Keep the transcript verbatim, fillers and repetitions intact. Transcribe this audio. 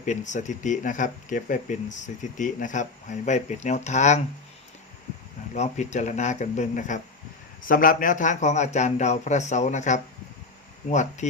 เป็นสถิตินะครับ เก็บไว้เป็นสถิตินะครับ ให้ไว้เป็นแนวทาง ลองพิจารณากันเบิ่งนะครับ สำหรับแนวทางของอาจารย์ดาวพระเสาร์นะครับ งวดที่